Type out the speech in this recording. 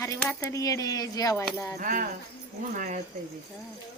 अरे वाटत येडे जेवायला. हा, उन्हाळ्यात आहे ते.